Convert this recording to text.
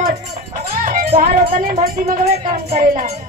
तोहार उतने भर दिमागवे काम करेला।